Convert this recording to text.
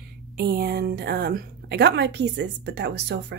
And I got my pieces, but that was so frustrating.